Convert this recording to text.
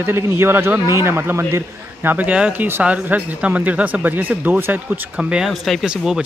थे, लेकिन ये वाला जो है मेन है, मतलब मंदिर। यहाँ पे क्या है कि सारे जितना मंदिर था सब बच गए, सिर्फ दो शायद कुछ खंबे हैं उस टाइप के, सिर्फ वो बचे।